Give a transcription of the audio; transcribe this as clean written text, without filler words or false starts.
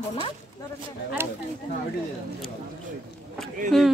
হুম।